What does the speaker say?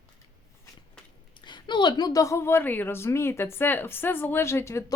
Ну от, ну договори, розумієте, це все залежить від